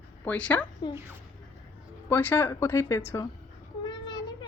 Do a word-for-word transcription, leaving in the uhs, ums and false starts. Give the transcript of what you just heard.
পয়সা? হুম। পয়সা কোথায় পেয়েছো?